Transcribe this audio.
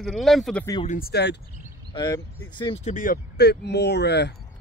The length of the field instead. It seems to be a bit more.